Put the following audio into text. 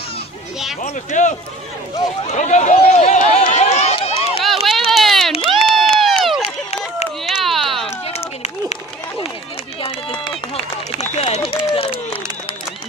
Yeah. Come on, let's go. Go, go, go, go, go, go, go. Go, Waylon! Woo! Yeah. He's gonna be down to the, if he could, he'd be down to the end.